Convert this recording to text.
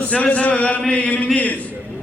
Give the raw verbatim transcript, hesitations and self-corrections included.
Seve seve vermeye yeminliyiz.